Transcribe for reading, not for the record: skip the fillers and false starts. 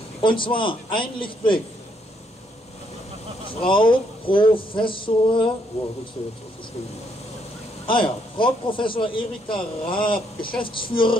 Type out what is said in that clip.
Und zwar ein Lichtblick. Frau Professor, wo habe ich sie jetzt aufgeschrieben? Ah ja, Frau Professor Erika Raab, Geschäftsführerin.